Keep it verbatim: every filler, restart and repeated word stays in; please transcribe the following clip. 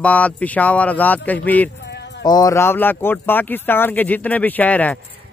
पेशावर, आज़ाद कश्मीर और रावलाकोट, पाकिस्तान के जितने भी शहर हैं।